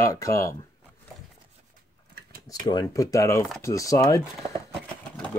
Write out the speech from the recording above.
.com. Let's go ahead and put that over to the side. We'll go